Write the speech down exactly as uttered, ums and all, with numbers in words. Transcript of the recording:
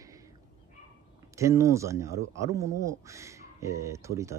天王山にあるあるものを、えー、撮りたい。